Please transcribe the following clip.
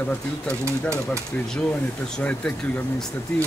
Da parte di tutta la comunità, da parte dei giovani, del personale tecnico amministrativo.